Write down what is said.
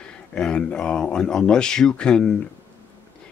And unless you can